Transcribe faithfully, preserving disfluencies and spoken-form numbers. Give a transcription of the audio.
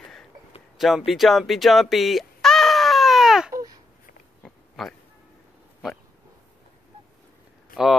Jumpy, jumpy, jumpy. Ah! What? What? Oh.